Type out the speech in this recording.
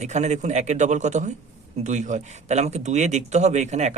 এখানে দেখুন একের ডবল কত হয়? 2 হয়। তাহলে আমাকে দুইয়ে দেখতে হবে এখানে।